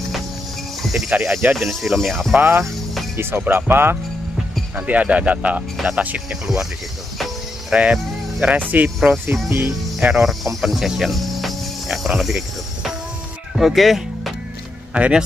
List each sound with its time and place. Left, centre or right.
0.8 s speech: centre
2.3 s speech: right
2.6 s music: centre
3.2 s speech: right
4.7 s speech: right
7.7 s speech: centre
9.9 s speech: centre
15.0 s speech: centre